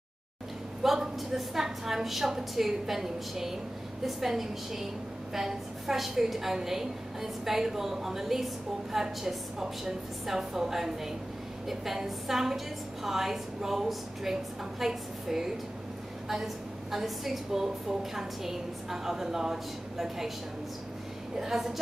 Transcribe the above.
Welcome to the Snacktime Shopper 2 vending machine. This vending machine vends fresh food only and is available on the lease or purchase option for self-fill only. It vends sandwiches, pies, rolls, drinks and plates of food and is suitable for canteens and other large locations. It has a